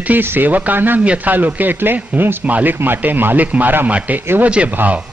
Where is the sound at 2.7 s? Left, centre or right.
Right.